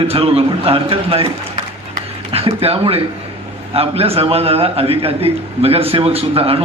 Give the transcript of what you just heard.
ठरवलं, म्हटलं हरकत नाही. आणि त्यामुळे आपल्या समाजाला अधिकाधिक नगरसेवक सुद्धा आणू.